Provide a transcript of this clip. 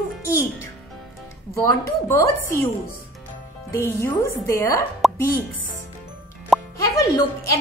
To eat. What do birds use? They use their beaks. Have a look at